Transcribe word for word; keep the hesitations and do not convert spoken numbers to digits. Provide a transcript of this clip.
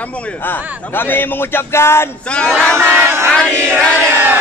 Ha, kami mengucapkan Selamat Hari Raya.